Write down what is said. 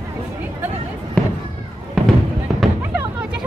哎呦，我接。